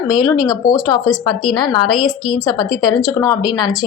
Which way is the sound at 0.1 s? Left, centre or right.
Centre.